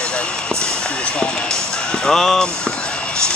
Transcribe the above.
That you were strong at?